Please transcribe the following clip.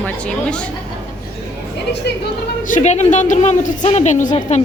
Dondurmacıymış. Şu benim dondurmamı tutsana, ben uzaktan.